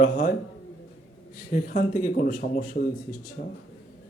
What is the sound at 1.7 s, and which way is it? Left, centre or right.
A man's voice, left.